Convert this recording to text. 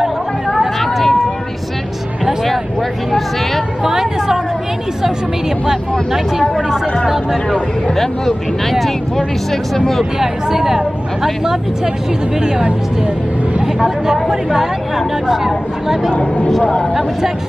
1946. And That's right. Where can you see it? Find us on any social media platform, 1946 The Movie. The movie, 1946 The Movie. Yeah, you see that. Okay. I'd love to text you the video I just did. Putting that in a nutshell. Would you let me? I would text